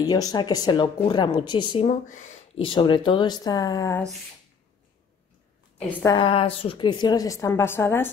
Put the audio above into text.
Maravillosa, que se le ocurra muchísimo y sobre todo estas suscripciones están basadas.